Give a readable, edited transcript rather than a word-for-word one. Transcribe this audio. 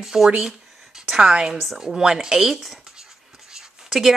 40 times 1/8 to get